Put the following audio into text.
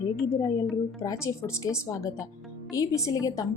ಹೇಗಿದ್ದೀರಾ ಎಲ್ಲರೂ? ಪ್ರಾಚಿ ಫುಡ್ಸ್ಗೆ ಸ್ವಾಗತ. ಈ ಬಿಸಿಲಿಗೆ ತಂಪು.